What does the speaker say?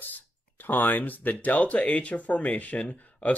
Times the delta H of formation of